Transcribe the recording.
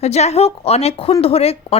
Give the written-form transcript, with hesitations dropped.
যাই হোক, অনেকক্ষণ ধরে।